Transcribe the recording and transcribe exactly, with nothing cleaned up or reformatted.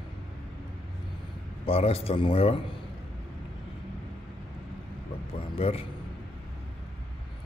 Vara está nueva, la pueden ver.